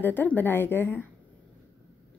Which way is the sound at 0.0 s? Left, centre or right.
Left.